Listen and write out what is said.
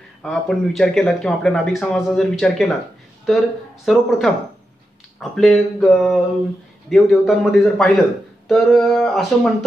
आपण विचार केलात किंवा आपल्या नाभिक समाजाचा जर विचार केला तर सर्वप्रथम आपले देवदेवतांमध्ये जर पाहिलं तर असं म्हणतं.